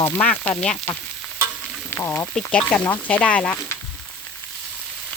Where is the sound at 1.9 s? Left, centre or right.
Left.